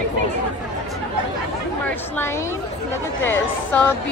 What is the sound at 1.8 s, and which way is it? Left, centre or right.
Speech, centre.